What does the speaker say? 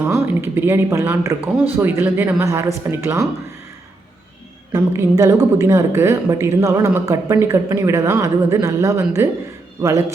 இன்றைக்கி பிரியாணி பண்ணலான் இருக்கோம். ஸோ இதுலேருந்தே நம்ம ஹார்வெஸ்ட் பண்ணிக்கலாம். நமக்கு இந்த அளவுக்கு புதினா இருக்குது. பட் இருந்தாலும் நம்ம கட் பண்ணி கட் பண்ணி விட தான் அது வந்து நல்லா வந்து வளர்ச்சி.